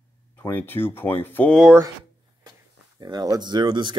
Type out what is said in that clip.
22.4. And now let's zero this